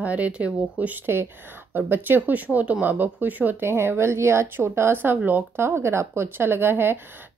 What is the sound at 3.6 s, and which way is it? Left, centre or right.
Speech, right.